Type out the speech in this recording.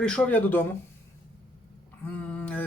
Прийшов я додому.